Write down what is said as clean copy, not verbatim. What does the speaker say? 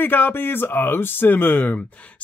Copies of Simoon.